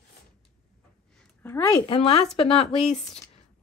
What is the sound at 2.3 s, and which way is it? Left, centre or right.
Speech, left.